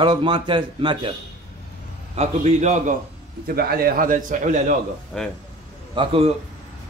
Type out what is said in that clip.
عرض مالته متر. اكو بي لوجو، انتبه عليه، هذا يصيحوا له لوجو. إيه. اكو.